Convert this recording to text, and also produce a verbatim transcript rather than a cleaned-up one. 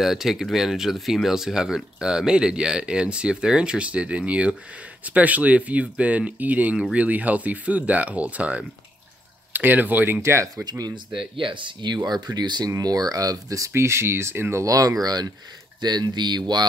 Uh, take advantage of the females who haven't uh, mated yet and see if they're interested in you, especially if you've been eating really healthy food that whole time and avoiding death, which means that, yes, you are producing more of the species in the long run than the wild.